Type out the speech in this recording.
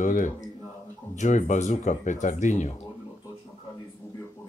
Ovdje Joey Bazooka Petardinho.